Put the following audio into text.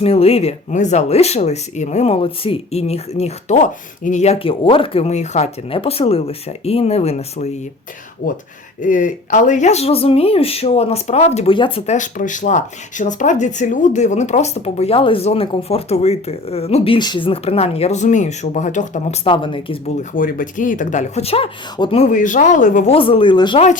Сміливі, ми залишились і ми молодці. І ніхто, і ніякі орки в моїй хаті не поселилися і не винесли її. От. Але я ж розумію, що насправді, бо я це теж пройшла, що насправді ці люди, вони просто побоялись з зони комфорту вийти. Ну, більшість з них, принаймні, я розумію, що у багатьох там обставини якісь були, хворі батьки і так далі. Хоча от ми виїжджали, вивозили лежачі.